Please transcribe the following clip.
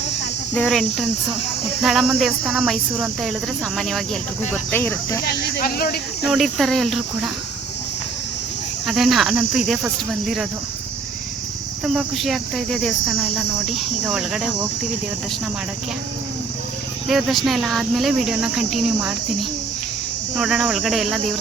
ದೇವರ ಎಂಟ್ರೆನ್ಸು. ಮುತ್ನಾಳಮ್ಮನ ದೇವಸ್ಥಾನ ಮೈಸೂರು ಅಂತ ಹೇಳಿದ್ರೆ ಸಾಮಾನ್ಯವಾಗಿ ಎಲ್ರಿಗೂ ಗೊತ್ತೇ ಇರುತ್ತೆ, ನೋಡಿರ್ತಾರೆ ಎಲ್ಲರೂ ಕೂಡ. ಅದೇ ನಾನಂತೂ ಇದೇ ಫಸ್ಟ್ ಬಂದಿರೋದು. ತುಂಬ ಖುಷಿ ಆಗ್ತಾ ಇದೆ ದೇವಸ್ಥಾನ ಎಲ್ಲ ನೋಡಿ. ಈಗ ಒಳಗಡೆ ಹೋಗ್ತೀವಿ ದೇವ್ರ ದರ್ಶನ ಮಾಡೋಕ್ಕೆ. ದೇವ್ರ ದರ್ಶನ ಎಲ್ಲ ಆದಮೇಲೆ ವಿಡಿಯೋನ ಕಂಟಿನ್ಯೂ ಮಾಡ್ತೀನಿ. ನೋಡೋಣ ಒಳಗಡೆ ಎಲ್ಲ ದೇವ್ರ.